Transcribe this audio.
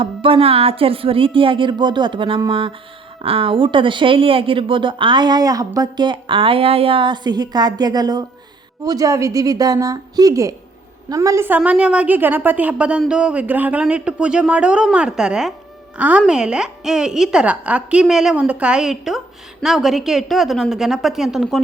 ಹಬ್ಬನ ಆಚರಿಸುವ ರೀತಿಯಾಗಿರ್ಬೋದು ಅಥವಾ ನಮ್ಮ ಊಟದ ಶೈಲಿಯಾಗಿರ್ಬೋದು, ಆಯಾಯ ಹಬ್ಬಕ್ಕೆ ಆಯಾಯ ಸಿಹಿ ಖಾದ್ಯಗಳು, ಪೂಜಾ ವಿಧಿವಿಧಾನ ಹೀಗೆ. ನಮ್ಮಲ್ಲಿ ಸಾಮಾನ್ಯವಾಗಿ ಗಣಪತಿ ಹಬ್ಬದಂದು ವಿಗ್ರಹಗಳನ್ನಿಟ್ಟು ಪೂಜೆ ಮಾಡೋರು ಮಾಡ್ತಾರೆ. ಆಮೇಲೆ ಈ ಥರ ಅಕ್ಕಿ ಮೇಲೆ ಒಂದು ಕಾಯಿ ಇಟ್ಟು ನಾವು ಗರಿಕೆ ಇಟ್ಟು ಅದನ್ನೊಂದು ಗಣಪತಿ ಅಂತ ಅಂದ್ಕೊಂಡು.